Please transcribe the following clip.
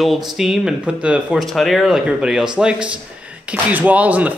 Old steam and put the forced hot air like everybody else likes. Kick these walls in the